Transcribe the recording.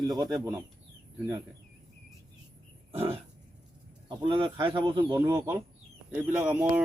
লগতে বনাম ধুনীয়াকৈ। আপোনালোকে খাই চাবচোন বন্ধুসকল, এইবিলাক আমৰ।